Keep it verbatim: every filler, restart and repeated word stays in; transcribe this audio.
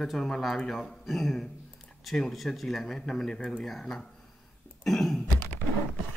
ကျွန်တော်မှလာပြီးတော့ ချိန်ကိုတစ်ချက်ကြည့်လိုက်မယ်နှစ်မိနစ်ပဲလို့ရရနော်။